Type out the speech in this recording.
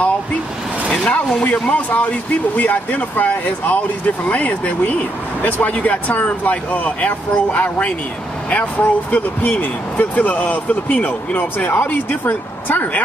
All people. And now when we amongst all these people, we identify as all these different lands that we in. That's why you got terms like Afro-Iranian, Afro-Filipinian, Filipino, you know what I'm saying? All these different terms.